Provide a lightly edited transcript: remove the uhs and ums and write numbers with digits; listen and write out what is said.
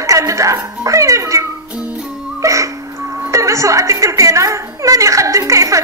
ደኣ ኮይኑ እንድዩ። ብመስዋእቲ ክልቴና መን ይቐድም ከይፈለጥና።